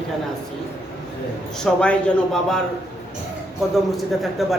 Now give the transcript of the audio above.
এখানে আছি, সবাই যেন বাবার কদম মসজিদে থাকতে পারে।